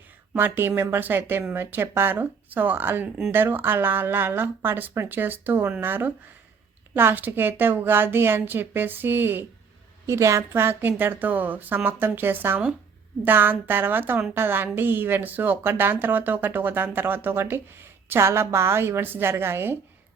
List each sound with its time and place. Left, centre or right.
0.3 s a woman's voice: right
10.1 s a woman's voice: right
10.5 s a woman's voice: right